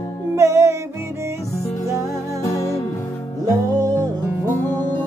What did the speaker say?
Maybe this time love won't.